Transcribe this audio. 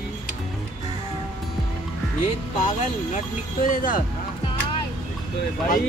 एक पागल नट निघतोय त्याचा.